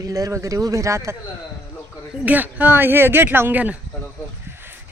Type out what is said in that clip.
Wheeler वगैरे उभे राहतात. घ्या, हा हे गेट लावून घ्या ना.